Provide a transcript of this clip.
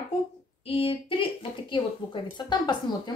И 3 вот такие вот луковицы. Там посмотрим.